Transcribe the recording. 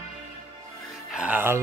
How